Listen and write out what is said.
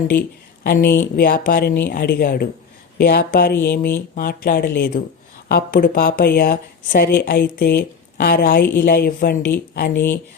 అని వ్యాపారిని అడిగాడు. వ్యాపారి ఏమీ మాట్లాడలేదు. అప్పుడు పాపయ్య, సరే అయితే ఆ రాయి ఇలా ఇవ్వండి అని.